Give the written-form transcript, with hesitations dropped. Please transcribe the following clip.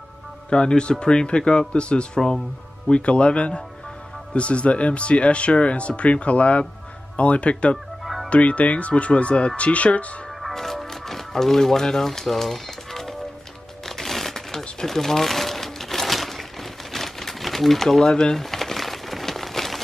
Got a new Supreme pickup. This is from week 11. This is the MC Escher and Supreme collab. I only picked up 3 things, which was t-shirts. I really wanted them, so I just picked them up. Week 11.